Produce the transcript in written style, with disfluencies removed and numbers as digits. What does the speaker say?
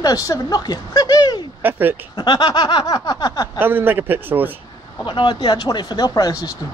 Windows 7 Nokia. Epic. How many megapixels? I've got no idea. I just want it for the operating system.